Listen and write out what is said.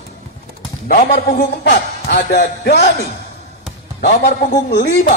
Nomor punggung 4 ada Dani. Nomor punggung 5.